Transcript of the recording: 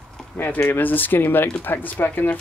I have to get Mrs. Skinny Medic to pack this back in there.